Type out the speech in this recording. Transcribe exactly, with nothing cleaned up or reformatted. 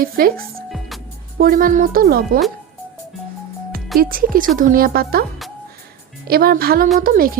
Flakes, পরিমাণ মতো লবণ, দিচ্ছি কিছু ধনিয়া পাতা। এবার ভালো মতো মেখে।